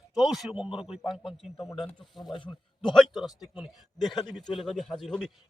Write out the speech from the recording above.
চৌশির বন্দনা করি পাং পাং চিন্তামণি ডান চক্র বায়সুন দোহাই তোর আস্তিক মনি, দেখা দিবি চলে যাবি হাজির হবি।